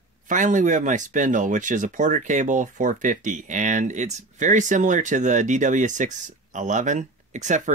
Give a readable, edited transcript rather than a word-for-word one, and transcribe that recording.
Finally, we have my spindle, which is a PorterCable 450, and it's very similar to the DW611, except for